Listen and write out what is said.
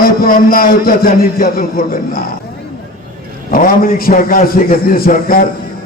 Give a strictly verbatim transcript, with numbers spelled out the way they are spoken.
উপর অন্যায়, অত্যাচার, নির্যাতন করবেন না। আওয়ামী লীগ সরকার, শেখ হাসিনা সরকার।